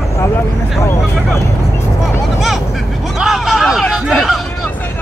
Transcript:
Habla bien español.